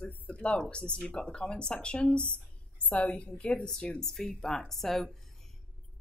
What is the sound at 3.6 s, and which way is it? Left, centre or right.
A woman's voice, centre.